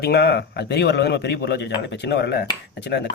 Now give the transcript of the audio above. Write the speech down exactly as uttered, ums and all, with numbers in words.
பார்த்தீங்கன்னா அது பெரிய உரல்ல வந்து நம்ம பெரிய பொருளாக வச்சு இப்போ சின்ன உரல்ல சின்ன இந்த.